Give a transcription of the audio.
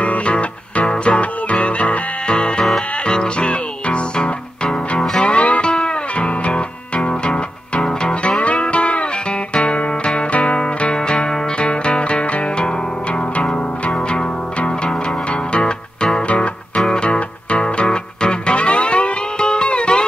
Told me that it kills.